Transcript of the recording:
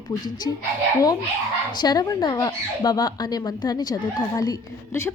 పూజించి ఓం శరవణ భవ అనే మంత్రాన్ని చదువుకోవాలి. వృషభ.